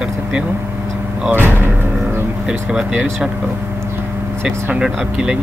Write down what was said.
कर सकते हो और फिर इसके बाद तैयारी स्टार्ट करो। 600 आपकी लगी।